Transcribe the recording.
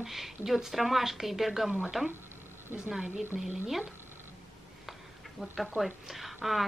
Идет с ромашкой и бергамотом. Не знаю, видно или нет. Вот такой.